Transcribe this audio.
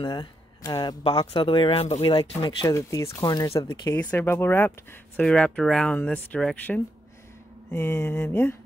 The box all the way around, but we like to make sure that these corners of the case are bubble wrapped, so we wrapped around this direction. And yeah.